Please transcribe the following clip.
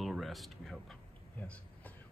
Little rest, we hope. Yes.